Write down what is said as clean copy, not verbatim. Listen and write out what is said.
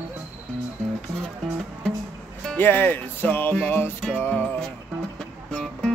Yeah, it's almost gone.